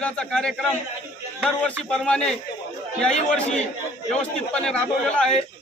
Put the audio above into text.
कार्यक्रम दरवर्षीप्रमाणे याही वर्षी व्यवस्थितपणे राबवलेला आहे.